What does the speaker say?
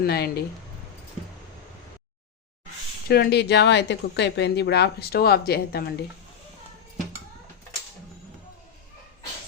ఉన్నాయండి. చూడండి, జావా అయితే కుక్ అయిపోయింది. ఇప్పుడు స్టవ్ ఆఫ్ చేసేద్దామండి.